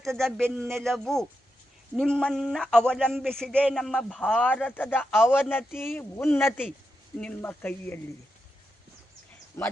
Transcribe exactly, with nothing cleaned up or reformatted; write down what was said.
ಭಾರತದ ಬೆನ್ನೆಲುಬು. ನಿಮ್ಮನ್ನು ಅವಲಂಬಿಸಿದೆ ನಮ್ಮ ಭಾರತದ ಅವನತಿ ಉನ್ನತಿ ನಿಮ್ಮ ಕೈಯಲ್ಲಿದೆ.